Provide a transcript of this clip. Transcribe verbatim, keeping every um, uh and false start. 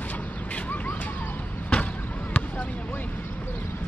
He's having a way.